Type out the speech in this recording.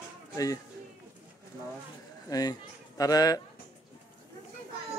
Ei. Ei, tare.